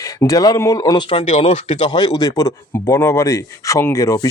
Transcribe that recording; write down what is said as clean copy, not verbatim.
জেলার মূল অনুষ্ঠানটি অনুষ্ঠিত হয় উদয়পুর বনবাড়ি সংঘের অফিস।